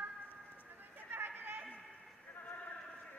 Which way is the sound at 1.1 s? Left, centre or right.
Right.